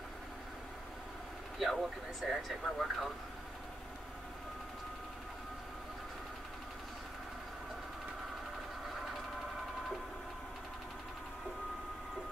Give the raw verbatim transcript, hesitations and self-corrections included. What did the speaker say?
Yeah, what can I say? I take my work home.